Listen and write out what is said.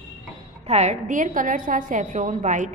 Third, their colors are saffron, white.